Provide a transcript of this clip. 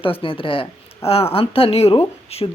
ಸ್ನೇಹಿತರೆ. ಅಂಥ ನೀರು ಶುದ್ಧ.